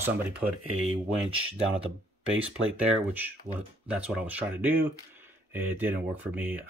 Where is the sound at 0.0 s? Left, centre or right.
Centre.